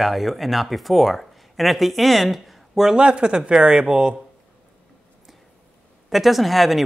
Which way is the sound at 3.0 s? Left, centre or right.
Centre.